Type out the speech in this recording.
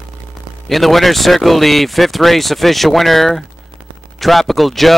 In the winner's circle, the fifth race official winner, Tropical Joe.